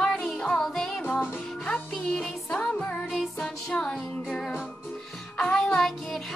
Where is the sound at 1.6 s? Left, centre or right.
Centre.